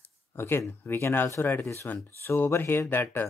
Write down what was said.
Okay, we can also write this one. So over here that